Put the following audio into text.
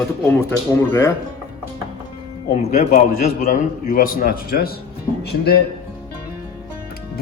Atıp omurgaya bağlayacağız. Buranın yuvasını açacağız. Şimdi.